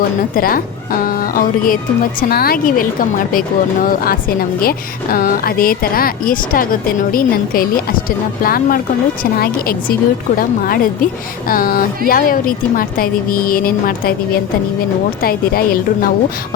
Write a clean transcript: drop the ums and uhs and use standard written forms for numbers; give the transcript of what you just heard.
ಅನ್ನೋ ಥರ ಅವ್ರಿಗೆ ತುಂಬ ಚೆನ್ನಾಗಿ welcome ಮಾಡಬೇಕು ಅನ್ನೋ ಆಸೆ ನಮಗೆ. ಅದೇ ಥರ ಎಷ್ಟಾಗುತ್ತೆ ನೋಡಿ ನನ್ನ ಕೈಲಿ ಅಷ್ಟನ್ನು ಪ್ಲ್ಯಾನ್ ಮಾಡಿಕೊಂಡು ಚೆನ್ನಾಗಿ ಎಕ್ಸಿಕ್ಯೂಟ್ ಕೂಡ ಮಾಡಿದ್ವಿ. ಯಾವ್ಯಾವ ರೀತಿ ಮಾಡ್ತಾಯಿದ್ದೀವಿ, ಏನೇನು ಮಾಡ್ತಾಯಿದ್ದೀವಿ ಅಂತ ನೀವೇ ನೋಡ್ತಾ ಇದ್ದೀರಾ. ಎಲ್ಲರೂ ನಾವು.